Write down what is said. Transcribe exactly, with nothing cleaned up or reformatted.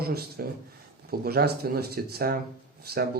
По божественності це все було.